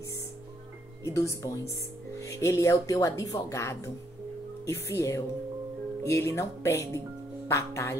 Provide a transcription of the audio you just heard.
E dos bons. Ele é o teu advogado e fiel. E ele não perde batalha.